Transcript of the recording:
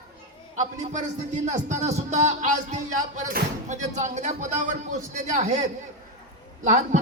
आपली परिस्थिती नसताना सुद्धा आज ते या परिस्थिती म्हणजे चांगल्या पदावर पोहोचलेले आहेत. लहानपणा.